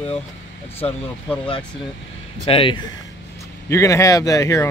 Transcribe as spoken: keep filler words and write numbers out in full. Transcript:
Well, I just had a little puddle accident. Hey, you're gonna have that here on.